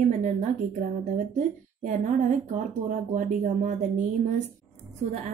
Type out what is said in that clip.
என்னன்னு தான் கேட்குறாங்க தவிர்த்து they are not having corpora quadrigemina, the name is. So the.